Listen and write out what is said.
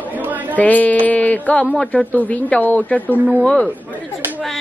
Ces koj muaj tsawg tus viv ncaus tsawg tus nug?